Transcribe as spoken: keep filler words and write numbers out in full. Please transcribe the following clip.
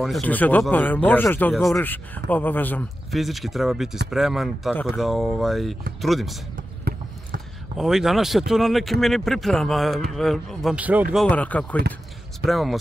Jel ti Oni su me pozvali, se dopao, možeš da jest, jest. odgovoriš obavezama? Fizički treba biti spreman, tako Tako. da ovaj, trudim se. Ovih danas je tu na nekim mini pripremama, vam sve odgovara kako ide? Spremamo.